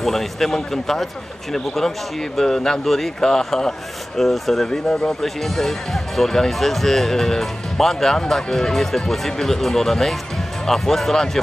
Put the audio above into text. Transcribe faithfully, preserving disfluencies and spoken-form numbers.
Olănești. Suntem încântați și ne bucurăm și ne-am dorit ca să revină domnul președinte, să organizeze an de an, dacă este posibil, în Olănești. A fost la început.